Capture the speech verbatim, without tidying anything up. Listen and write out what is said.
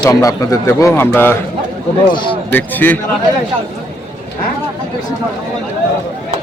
আমরা আপনাদের দেব, আমরা দেখছি।